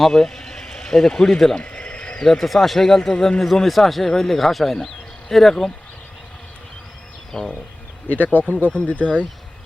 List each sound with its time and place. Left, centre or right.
0.0 s a sound: centre
1.1 s speech: centre
1.6 s a sound: left
2.1 s speech: centre
3.4 s a man's voice: centre
7.3 s speech: centre
8.0 s speech: left
8.7 s speech: left